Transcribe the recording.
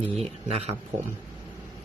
นี้นะครับผม